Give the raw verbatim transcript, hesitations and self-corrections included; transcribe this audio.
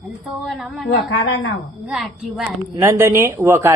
आणि तो ना म्हणा वखारा नाव. गाठी बांधली. नंदनी वकार.